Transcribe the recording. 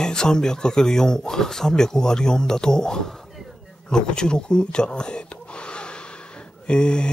300×4、300割る4だと、66じゃ、